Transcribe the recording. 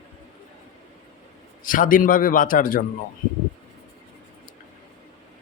স্বাধীনভাবে বাঁচার জন্য।